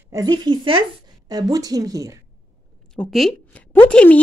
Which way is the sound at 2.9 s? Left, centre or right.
Centre.